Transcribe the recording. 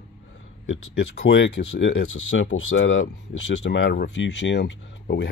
It's quick, it's a simple setup. It's just a matter of a few shims, but we